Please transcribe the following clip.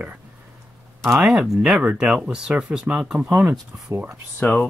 I have never dealt with surface mount components before, so